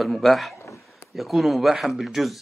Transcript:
المباح يكون مباحا بالجزء.